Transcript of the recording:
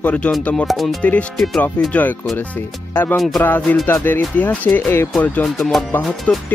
পর্যন্ত মোট 29টি ট্রফি জয় করেছে এবং ব্রাজিল তাদের ইতিহাসে এ পর্যন্ত মোট 72টি।